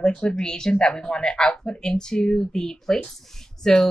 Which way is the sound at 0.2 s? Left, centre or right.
Left.